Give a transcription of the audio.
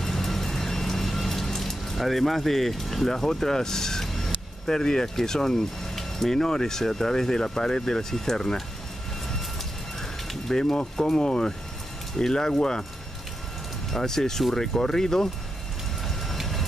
Además de las otras pérdidas que son menores a través de la pared de la cisterna. Vemos cómo el agua hace su recorrido.